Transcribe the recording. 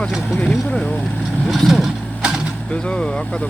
지금 보기가 힘들어요. 없어. 그래서 아까도.